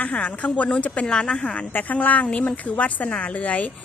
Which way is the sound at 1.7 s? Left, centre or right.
Left.